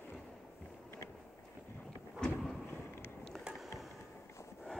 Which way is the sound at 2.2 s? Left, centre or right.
Centre.